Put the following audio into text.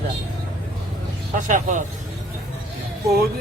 শশা।